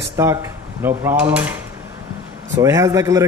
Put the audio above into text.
Stuck, no problem. So it has like a little